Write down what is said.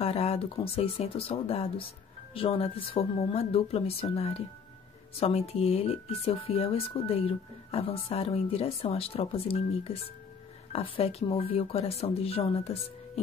Parado com 600 soldados, Jonatas formou uma dupla missionária. Somente ele e seu fiel escudeiro avançaram em direção às tropas inimigas. A fé que movia o coração de Jonatas.